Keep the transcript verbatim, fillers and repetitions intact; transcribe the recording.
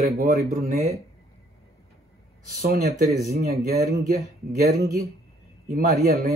Gregori Brunet, Sônia Terezinha Geringer, Gering e Maria Helena.